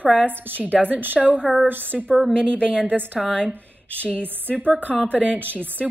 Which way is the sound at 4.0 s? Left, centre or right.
Left.